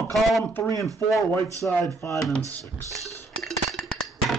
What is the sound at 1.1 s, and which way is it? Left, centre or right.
Speech, left.